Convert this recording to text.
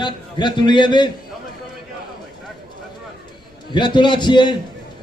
Gratulujemy. Gratulacje.